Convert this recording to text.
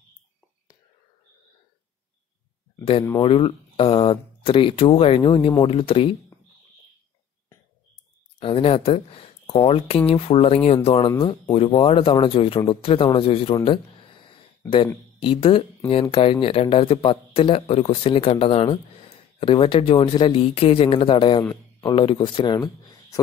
Then module 2 കഴിഞ്ഞു. ഇനി module 3, അതിനകത്ത് കോൾക്കിങ്ങും ഫുള്ളറിങ്ങും എന്തുവാണെന്ന് ഒരുപാട് തവണ ചോദിച്ചിട്ടുണ്ട്, ഒത്തിരി തവണ ചോദിച്ചിട്ടുണ്ട്. Then ഇത് ഞാൻ കഴിഞ്ഞ 2010 ഒരു ക്വസ്റ്റ്യനിൽ കണ്ടതാണ്, റിവറ്റഡ് ജോയിൻസിലെ ലീക്കേജ് എങ്ങനെ തടയാമെന്ന് ഉള്ള ഒരു ക്വസ്റ്റ്യനാണ്. സോ